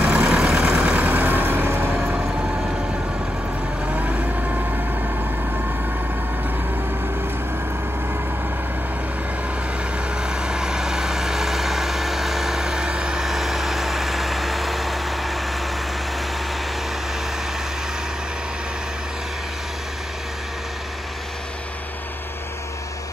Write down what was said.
(no speech)